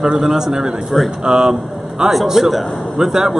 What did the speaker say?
Better than us and everything. Great. All right. So with that,